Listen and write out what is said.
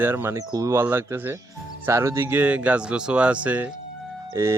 মানে খুবই ভালো লাগতেছে। চারিদিকে গাছ গোছও আছে।